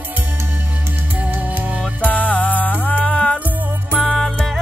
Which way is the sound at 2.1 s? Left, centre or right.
Left.